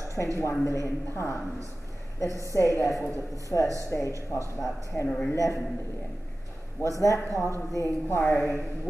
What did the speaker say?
£21 million. Let us say, therefore, that the first stage cost about 10 or 11 million. Was that part of the inquiry?